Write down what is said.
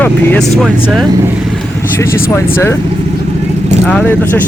Jest słońce, świeci słońce, ale jednocześnie